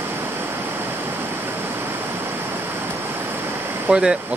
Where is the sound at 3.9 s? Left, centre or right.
Centre.